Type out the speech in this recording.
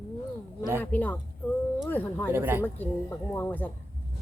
มาพี่น้องเอ้ย ฮ้อนๆ ไปไหน สิมากินบักม่วงว่าซั่น